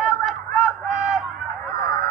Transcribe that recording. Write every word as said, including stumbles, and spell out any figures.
Let's go, Ted!